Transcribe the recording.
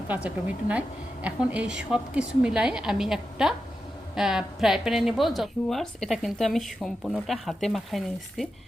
কাঁচা টমেটো নাই। এখন এই সব কিছু মিলাই আমি একটা ফ্রাই প্যানে নেব। ভিউয়ার্স, এটা কিন্তু আমি সম্পূর্ণটা হাতে মাখায় নিয়েছি।